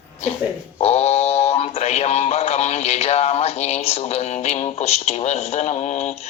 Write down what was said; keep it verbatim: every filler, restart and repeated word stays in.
చెప్పండి. ఓం త్రయంబకం యజామహే సుగంధిం పుష్టివర్ధనం.